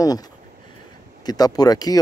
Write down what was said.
Que tá por aqui,